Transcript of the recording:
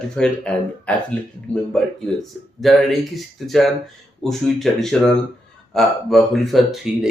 Certified and affiliated member USA. যারা reiki শিখতে চান, উসুই ট্র্যাডিশনাল বা হোলিফায়ার 3।